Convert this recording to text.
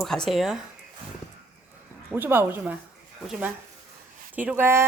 가세요. 오지마, 오지마, 오지마. 뒤로 가.